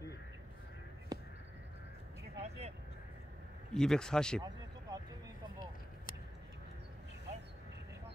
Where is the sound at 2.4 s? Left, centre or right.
Right.